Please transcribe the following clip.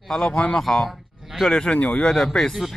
Hello，朋友们好，这里是纽约的贝斯。